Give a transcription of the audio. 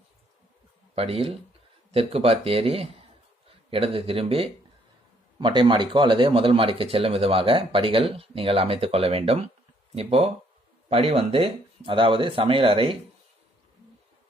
படியில் தெற்கு பார்த்து ஏறி இடது திரும்பி மொட்டை மாடிக்கோ அல்லது முதல் மாடிக்கோ செல்லும் விதமாக படிகள் நீங்கள் அமைத்து கொள்ள வேண்டும். இப்போது படி வந்து அதாவது சமையலறை.